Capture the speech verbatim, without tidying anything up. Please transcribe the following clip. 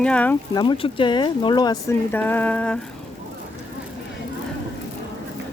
광양 나물축제에 놀러 왔습니다.